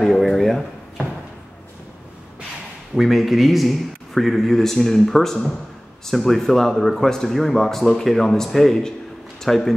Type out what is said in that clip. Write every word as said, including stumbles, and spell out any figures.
Area. We make it easy for you to view this unit in person. Simply fill out the request a viewing box located on this page, type in